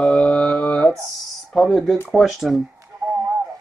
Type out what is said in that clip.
That's probably a good question.